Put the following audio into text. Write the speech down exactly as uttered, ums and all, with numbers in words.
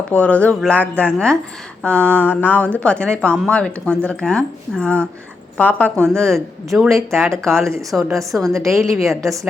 போகிறது விளாக் தாங்க. நான் வந்து பார்த்தீங்கன்னா இப்போ அம்மா வீட்டுக்கு வந்திருக்கேன். பாப்பாவுக்கு வந்து July third college. So dress வந்து டெய்லி வியர் ட்ரெஸ்ஸில்.